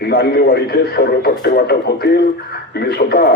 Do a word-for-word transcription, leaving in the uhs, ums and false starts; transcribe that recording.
नांदेवाडीचे सर्व पट्टे वाटप होतील. मी स्वतः.